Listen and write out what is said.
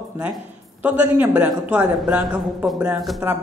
né? Toda linha branca, toalha branca, roupa branca,